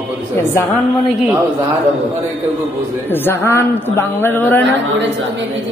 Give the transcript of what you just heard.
জাহান মানে কি? জাহান বাংলায় ব্যবহার হয় না?